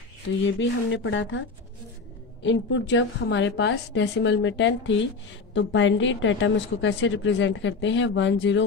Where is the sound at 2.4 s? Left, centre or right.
Left.